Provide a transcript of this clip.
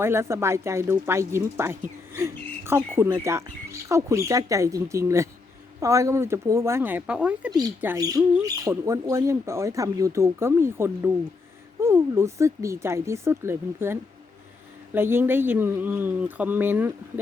อยแล้วสบายใจดูไปยิ้มไป ขอบคุณนะจ๊ะขอบคุณจากใจจริง ๆ เลยป้าอ้อยก็ไม่รู้จะพูดว่าไงป้าอ้อยก็ดีใจคนอ้วนๆอย่างป้าอ้อยทำ YouTube ก็มีคนดู รู้สึกดีใจที่สุดเลยเพื่อนๆ และยิ่งได้ยิน คอมเมนต์